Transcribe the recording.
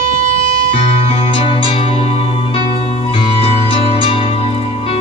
(no speech)